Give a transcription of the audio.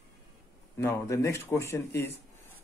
Now the next question is,